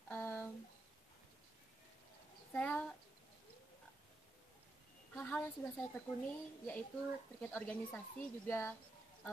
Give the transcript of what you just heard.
Hal-hal yang sudah saya tekuni yaitu terkait organisasi juga.